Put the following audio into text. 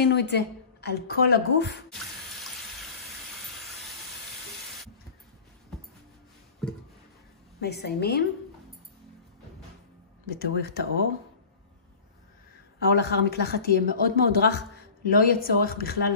עשינו את זה על כל הגוף. מסיימים ותראו את העור. העור לאחר המקלחת יהיה מאוד מאוד רך, לא יהיה צורך בכלל.